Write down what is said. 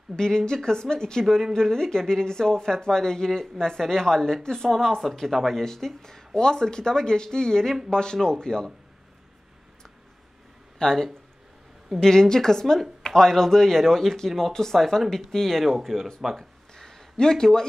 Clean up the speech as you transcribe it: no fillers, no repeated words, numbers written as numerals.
Birinci kısmın iki bölümdür dedik ya. Birincisi o fetva ile ilgili meseleyi halletti. Sonra asıl kitaba geçti. O asıl kitaba geçtiği yerin başını okuyalım. Yani birinci kısmın ayrıldığı yeri, o ilk 20-30 sayfanın bittiği yeri okuyoruz. Bakın. Diyor ki ve.